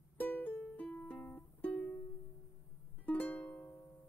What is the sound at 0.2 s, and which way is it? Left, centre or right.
Music, left.